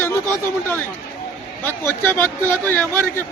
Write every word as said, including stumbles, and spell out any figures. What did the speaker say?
ఎందుకోసం ఉంటది? వచ్చే భక్తులకు ఎవరికి.